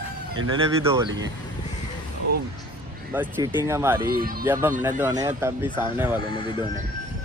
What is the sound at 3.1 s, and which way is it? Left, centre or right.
Speech, centre.